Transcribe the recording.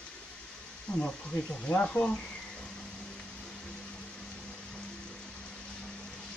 Unos poquitos de ajo.